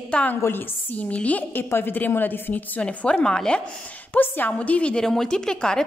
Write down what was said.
Rettangoli simili, e poi vedremo la definizione formale, possiamo dividere o moltiplicare.